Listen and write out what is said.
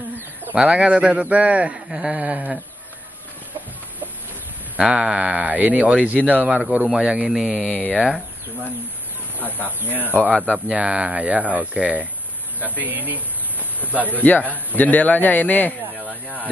Marangga teteh teteh. Nah, ini original Marco rumah yang ini ya. Cuman atapnya. Oh, atapnya ya, oke. Tapi ini bagus ya, jendelanya ini. Jendelanya.